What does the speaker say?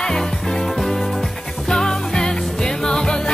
Come, let's dim all the